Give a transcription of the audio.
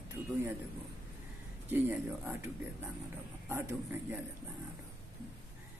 ထိုသုံးရတဲ့ကိုကျင့်ကြံကြောအားထုတ်တဲ့သံဃာတော်အားထုတ်နိုင်ကြတဲ့သံဃာတော်။